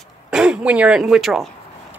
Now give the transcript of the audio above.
when you're in withdrawal.